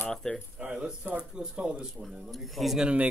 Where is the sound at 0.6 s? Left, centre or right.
Right.